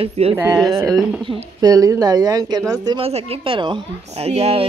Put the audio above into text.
Gracias. Feliz Navidad, aunque no estemos aquí, pero allá.